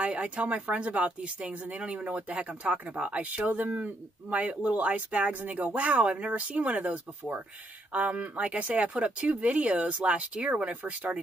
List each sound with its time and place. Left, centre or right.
0.0 s speech: right